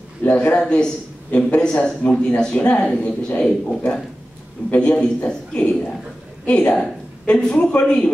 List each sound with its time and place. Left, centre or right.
0.2 s a man's voice: left